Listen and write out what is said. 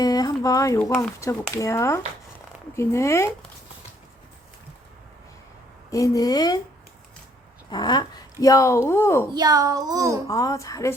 한번 요거 한번 붙여볼게요. 여기는 얘는 자, 여우. 여우. 아, 잘했어.